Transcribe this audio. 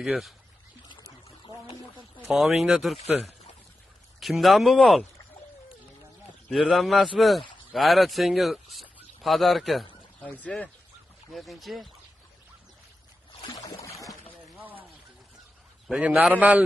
Sigir. Tomingda turibdi. Kimdan bu mol? Bu yerdan emasmi? G'ayrat, senga podarka. Qaysi? Nechinchi? Lekin normal.